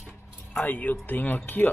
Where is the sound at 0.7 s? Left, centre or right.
Left.